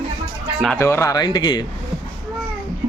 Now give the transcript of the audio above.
నాతో ఎవరు రారా ఇంటికి?